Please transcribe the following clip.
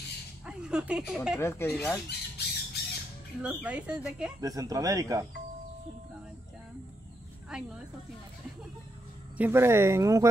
Ay, no. Con tres que digas. ¿Los países de qué? De Centroamérica. Centroamérica. Ay, no, eso sí no sé. Siempre en un juego.